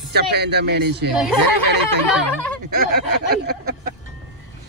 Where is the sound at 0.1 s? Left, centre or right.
Right.